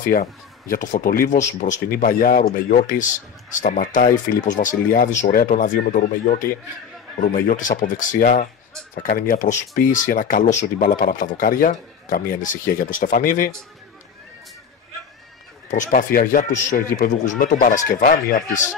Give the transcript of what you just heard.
Για το Φωτολίβος, μπροστινή παλιά, Ρουμελιώτης, σταματάει, Φίλιππος Βασιλιάδης, ωραία το 1-2 με τον Ρουμελιώτη. Ρουμελιώτης από δεξιά, θα κάνει μια προσποίηση, ένα καλό σου την μπάλα παρά από τα δοκάρια. Καμία ανησυχία για τον Στεφανίδη. Προσπάθεια για τους γηπεδούχους με τον Παρασκευά, μία από τις